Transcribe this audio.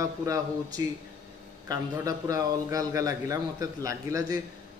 ପୁରା ହେଉଛି, କାନ୍ଧଟା ପୁରା ଅଲଗା ଅଲଗା ଲାଗିଲା। ମୋତେ ଲାଗିଲା ଯେ।